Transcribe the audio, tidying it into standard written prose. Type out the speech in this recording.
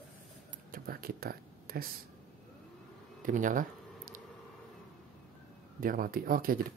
Coba kita tes. Dia menyala. Dia mati. Oke, jadi.